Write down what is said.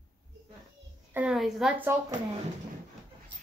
Anyways, let's open it.